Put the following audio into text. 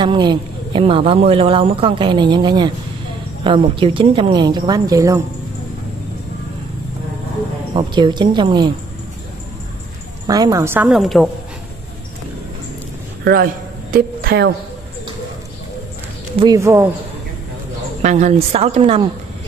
5 ngàn. M30 lâu lâu mới có con cây này nha cả nhà. Rồi 1.900.000 cho các bác anh chị luôn. 1.900.000. Máy màu xám lông chuột. Rồi tiếp theo Vivo màn hình 6.5.